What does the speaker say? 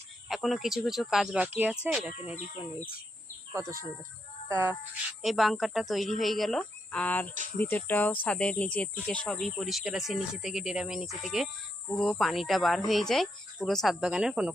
এখনও কিছু কিছু কাজ বাকি আছে। দেখেন এদিকেও নিয়েছি, কত সুন্দর। তা এই বাংকারটা তৈরি হয়ে গেল। আর ভিতরটাও ছাদের নিচের থেকে সবই পরিষ্কার আছে, নিচে থেকে ড্রামের নিচে থেকে পুরো পানিটা বার হয়ে যায়, পুরো ছাদ বাগানের কোনো।